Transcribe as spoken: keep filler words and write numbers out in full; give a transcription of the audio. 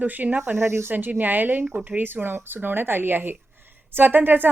दोषींना पंधरा दिवसांची न्यायालयीन कोठडी सुनाव सुनावण्यात आली आहे. स्वातंत्र्याचा.